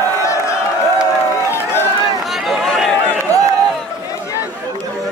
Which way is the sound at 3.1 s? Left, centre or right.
Left.